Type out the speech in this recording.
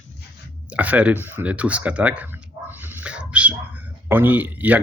Afery Tuska, tak? Oni jak